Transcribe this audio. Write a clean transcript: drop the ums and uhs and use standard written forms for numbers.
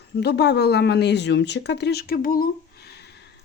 Добавила мене ізюмчика трішки було.